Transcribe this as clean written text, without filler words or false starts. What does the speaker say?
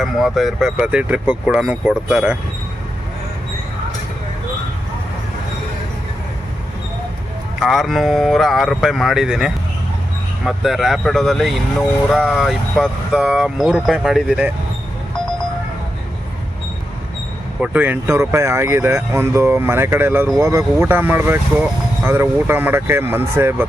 35 ರೂಪಾಯಿ ಪ್ರತಿ ಟ್ರಿಪ್ಪಿಗೆ ಕೂಡ ಕೊಡ್ತಾರೆ. 606 ರೂಪಾಯಿ ಮಾಡಿದ್ದೀನಿ. ಮತ್ತು ರ್ಯಾಪಿಡೋದಲ್ಲಿ 223 ರೂಪಾಯಿ ಮಾಡಿದ್ದೀನಿ. ಒಟ್ಟು 800 ರೂಪಾಯಿ ಆಗಿದೆ. ಒಂದು ಮನೆ ಕಡೆ ಎಲ್ಲಾದರೂ ಹೋಗ್ಬೇಕು, ಊಟ ಮಾಡಬೇಕು. ಆದರೆ ಊಟ ಮಾಡೋಕ್ಕೆ ಮನಸ್ಸೇ.